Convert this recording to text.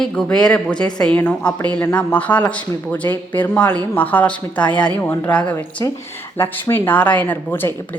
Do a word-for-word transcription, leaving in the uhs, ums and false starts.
குபேர பூஜை செய்யணும். அப்படி இல்லைன்னா மகாலட்சுமி பூஜை, பெருமாளையும் மகாலட்சுமி தாயாரையும் ஒன்றாக வச்சு லக்ஷ்மி நாராயணர் பூஜை இப்படி.